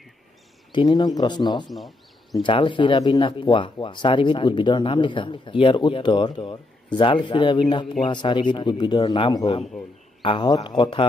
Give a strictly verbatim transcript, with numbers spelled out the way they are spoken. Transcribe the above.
তিনি নং প্ৰশ্ন, জাল শিৰাবিন্যাস পোৱা চাৰিবিধ উদ্ভিদৰ নাম লিখা। ইয়াৰ উত্তৰ, জাল শিৰাবিন্যাস পোৱা চাৰিবিধ উদ্ভিদৰ নাম হ'ল আহঁত, কঁঠাল।